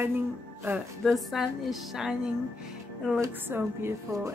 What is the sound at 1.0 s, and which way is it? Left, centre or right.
A woman's voice, centre.